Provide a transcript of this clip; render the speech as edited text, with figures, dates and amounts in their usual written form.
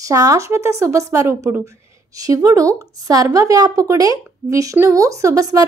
శాశ్వత శుభస్వరూపుడు. శివుడు సర్వవ్యాపకుడే, విష్ణువు.